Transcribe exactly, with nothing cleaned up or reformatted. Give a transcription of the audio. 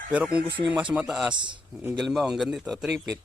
Pero kung gusto niyo mas mataas, halimbawa hanggang dito, three feet.